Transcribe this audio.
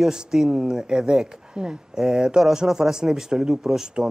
Στην ΕΔΕΚ. Ναι. Τώρα, όσον αφορά στην επιστολή του προς τον